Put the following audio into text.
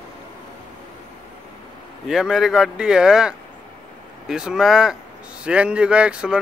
ये मेरी गाड़ी है, इसमें सीएनजी का एक सिलेंडर।